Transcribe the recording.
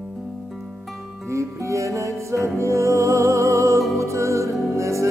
I prije nek za dnja utrne se.